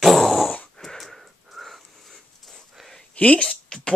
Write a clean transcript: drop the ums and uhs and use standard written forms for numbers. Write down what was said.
He's.